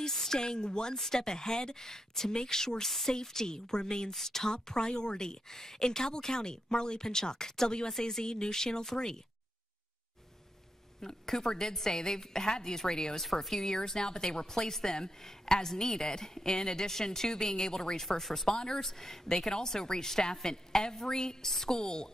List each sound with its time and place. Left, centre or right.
0.1 s a sound: centre
0.4 s a woman's voice: left
0.9 s a woman's voice: centre
4.1 s speech: centre
4.5 s a woman's voice: left
11.0 s a woman's voice: centre
13.2 s speech: centre
13.6 s a woman's voice: centre